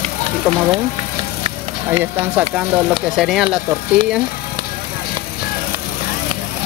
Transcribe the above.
Y como ven, ahí están sacando lo que serían la tortilla.